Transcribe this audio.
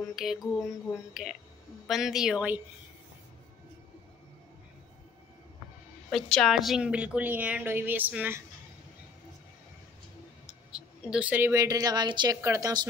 के घूम घूम के बंद ही हो गई भाई। चार्जिंग बिल्कुल ही एंड हुई हुई इसमें। दूसरी बैटरी लगा के चेक करते हैं उसमें।